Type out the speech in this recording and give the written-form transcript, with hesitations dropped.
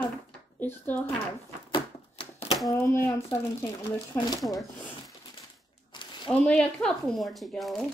We still have. We're only on 17 and there's 24. Only a couple more to go.